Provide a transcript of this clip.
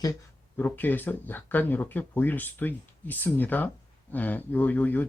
이렇게 해서 약간 이렇게 보일 수도 있습니다. 요